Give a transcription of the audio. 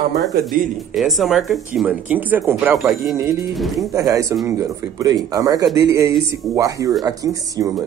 A marca dele é essa marca aqui, mano. Quem quiser comprar, eu paguei nele R$ 30, se eu não me engano, foi por aí. A marca dele é esse Warrior aqui em cima, mano.